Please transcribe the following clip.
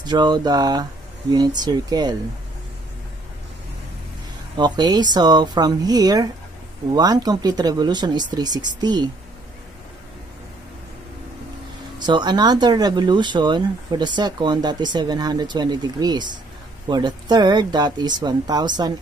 Draw the unit circle. Okay, so from here, one complete revolution is 360. So another revolution for the second, that is 720 degrees. For the third, that is 1080.